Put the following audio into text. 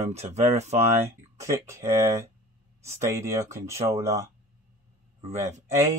To verify, click here, Stadia controller Rev A.